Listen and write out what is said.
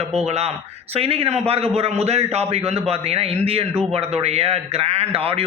போகலாம். ஸோ இன்றைக்கி நம்ம பார்க்க போகிற முதல் டாபிக் வந்து பார்த்தீங்கன்னா இந்தியன் 2 படத்துடைய கிராண்ட் ஆடியோ.